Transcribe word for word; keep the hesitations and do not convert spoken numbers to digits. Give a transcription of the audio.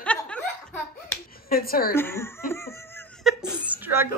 It's hurting. Struggling.